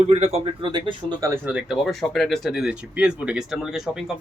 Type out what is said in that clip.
ভিডিওটা কমপ্লিট করে দেখবেন, সুন্দর কালেকশন দেখতে পাবেন। শপের অ্যাড্রেসটা দিয়ে দিচ্ছি, PS boutique, eastern Mallika shopping.